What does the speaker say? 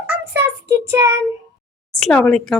Amsa's Kitchen. அஸ்ஸலாமு அலைக்கும்.